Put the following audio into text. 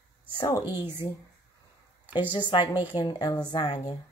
So easy. It's just like making a lasagna.